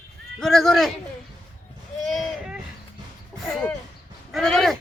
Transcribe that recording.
জোরে জোরে জোরে জোরে।